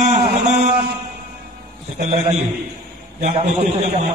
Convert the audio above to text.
Sekali lagi, yang khusus yang.